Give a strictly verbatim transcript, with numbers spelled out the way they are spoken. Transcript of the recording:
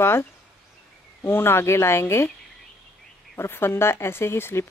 बाद ऊन आगे लाएंगे और फंदा ऐसे ही स्लिप।